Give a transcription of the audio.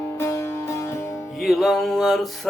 Yılanlar.